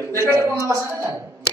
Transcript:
Tapi ada pengawasannya nggak?